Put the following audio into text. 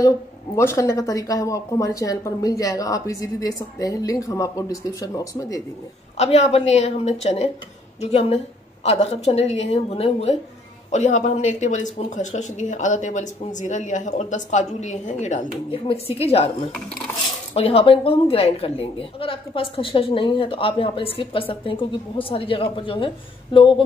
जो वॉश करने का तरीका है वो आपको हमारे चैनल पर मिल जाएगा, आप इजीली देख सकते हैं। लिंक हम आपको डिस्क्रिप्शन बॉक्स में दे देंगे। अब यहाँ पर लिए हैं हमने चने, जो कि हमने आधा कप चने लिए हैं भुने हुए, और यहाँ पर हमने 1 टेबल स्पून खसखस ली है, आधा टेबल स्पून ज़ीरा लिया है और 10 काजू लिए हैं। ये डाल देंगे एक मिक्सी के जार में और यहाँ पर इनको हम ग्राइंड कर लेंगे। अगर आपके पास खसखस नहीं है तो आप यहाँ पर स्किप कर सकते हैं, क्योंकि बहुत सारी जगह पर जो है लोगों को